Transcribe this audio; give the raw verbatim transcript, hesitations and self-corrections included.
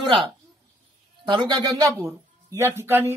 तालुका गंगापूर या ठिकाणी.